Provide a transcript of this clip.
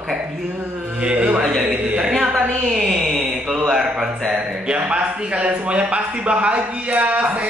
Kayak diem aja gitu. Ternyata nih keluar konser ya. Yang pasti kalian semuanya pasti bahagia,